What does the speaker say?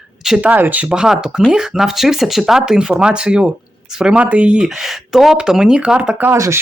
Читаючи багато книг, навчився читати інформацію, сприймати її. Тобто мені карта каже,